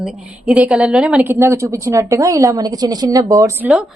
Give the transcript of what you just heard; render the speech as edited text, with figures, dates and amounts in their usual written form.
ఇదే కలర్ లోనే మనకి ఇందాక చూపించినట్టుగా ఇలా మనకి చిన్న చిన్న బర్డ్స్ లో.